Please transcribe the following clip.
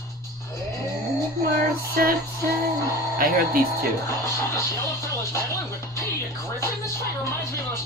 Homer Simpson. I heard these two. This yellow fella's meddling with Peter Griffin. This fight reminds me of those.